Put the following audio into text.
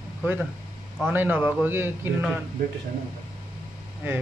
खोइ त अनै नभएको कि किन? ब्याट्री छैन। ए।